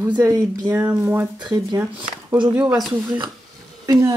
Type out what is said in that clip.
Vous allez bien, moi très bien. Aujourd'hui on va s'ouvrir une